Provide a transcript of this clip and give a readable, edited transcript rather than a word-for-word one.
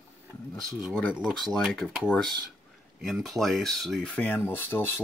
This is what it looks like, of course, in place. The fan will still